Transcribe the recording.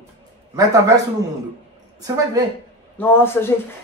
Metaverso no mundo. Você vai ver. Nossa, gente.